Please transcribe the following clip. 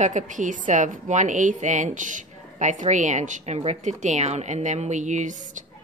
Took a piece of 1/8 inch by 3 inch and ripped it down, and then we used